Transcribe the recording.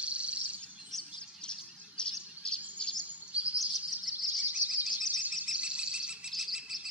(no speech)